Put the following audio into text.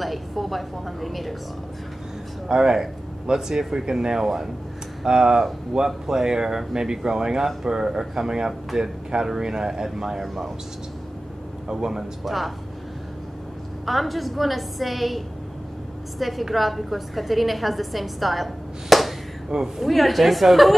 4x400 meters. All right, let's see if we can nail one. What player, maybe growing up or coming up, did Kateryna admire most? A woman's player. Tough. I'm just gonna say Steffi Graf because Kateryna has the same style. Oof. We are just